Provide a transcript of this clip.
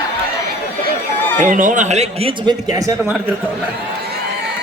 ಇವನು ಅವನ ಹಳೆ ಗೀಚ್ ಬಿದ್ದು ಕ್ಯಾಸೆಟ್ ಮಾಡ್ತಿರ್ತಾವಲ್ಲ.